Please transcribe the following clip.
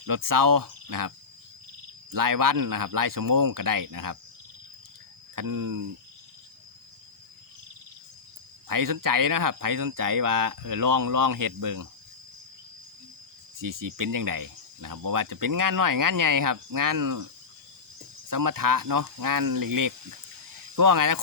รถเซานะครับ รายวันนะครับ รายชั่วโมงก็ได้นะครับ คัน ไผสนใจนะครับไผสนใจว่าลองเฮ็ดเบิง สิเป็นจังไดนะครับบ่ว่าจะเป็นงานน้อยงานใหญ่ครับ งาน สมถะเนาะงานเล็กๆก็ว่าไงนะ